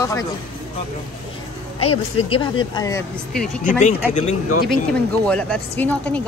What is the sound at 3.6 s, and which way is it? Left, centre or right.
Speech, left.